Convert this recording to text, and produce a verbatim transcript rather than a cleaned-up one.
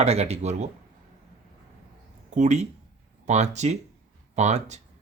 কাটাকাটি করব। কুড়ি, পাঁচে পাঁচ।